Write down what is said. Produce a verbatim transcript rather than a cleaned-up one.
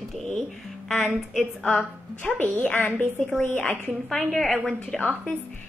Today, and it's of Chubby, and basically I couldn't find her. I went to the office.